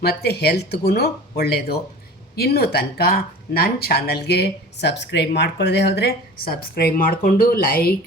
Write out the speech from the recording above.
ಮತ್ತು ಹೆಲ್ತ್ಗೂ ಒಳ್ಳೆಯದು. ಇನ್ನೂ ತನಕ ನನ್ನ ಚಾನಲ್ಗೆ ಸಬ್ಸ್ಕ್ರೈಬ್ ಮಾಡ್ಕೊಳ್ಳದೆ ಹೋದರೆ ಸಬ್ಸ್ಕ್ರೈಬ್ ಮಾಡಿಕೊಂಡು ಲೈಕ್.